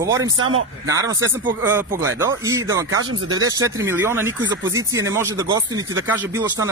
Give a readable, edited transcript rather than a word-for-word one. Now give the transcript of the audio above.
Govorim samo, naravno sve sam pogledao i da vam kažem, za 94 miliona niko iz opozicije ne može da gostuje niti da kaže bilo šta na